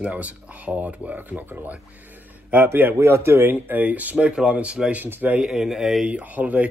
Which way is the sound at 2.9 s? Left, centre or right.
Right.